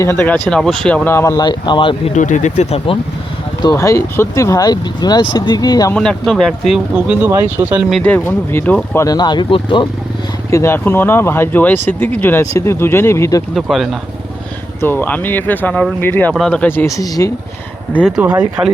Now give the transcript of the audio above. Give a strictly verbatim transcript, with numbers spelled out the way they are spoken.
এখান থেকে আছেন অবশ্যই আপনারা আমার লাই আমার ভিডিওটি দেখতে থাকুন। তো ভাই সত্যি ভাই, জুনায়েদ সিদ্দিকি এমন একটা ব্যক্তি, ও কিন্তু ভাই সোশ্যাল মিডিয়ায় কোনো ভিডিও করে না, আগে করতো, কিন্তু এখন ওনা ভাই জুবাই সিদ্দিকি, জুনায়েদ সিদ্দিকি দুজনেই ভিডিও কিন্তু করে না। তো আমি F S Anarul media আপনাদের কাছে এসেছি, যেহেতু ভাই খালি।